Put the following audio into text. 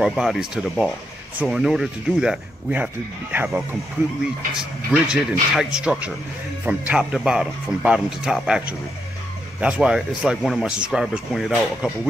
Our bodies to the bar. So in order to do that, we have to have a completely rigid and tight structure from top to bottom, from bottom to top, actually. That's why it's like one of my subscribers pointed out a couple